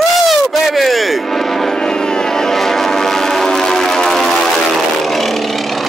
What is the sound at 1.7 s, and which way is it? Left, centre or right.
Vehicle, left.